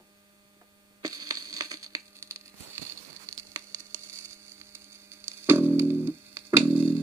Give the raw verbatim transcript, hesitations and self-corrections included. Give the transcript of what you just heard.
(no speech)